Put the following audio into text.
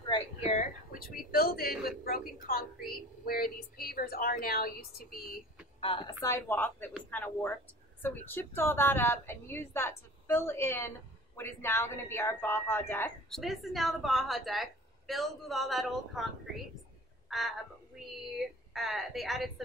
Right here, which we filled in with broken concrete where these pavers are now used to be a sidewalk that was kind of warped. So we chipped all that up and used that to fill in what is now going to be our Baja deck. So this is now the Baja deck, filled with all that old concrete. They added some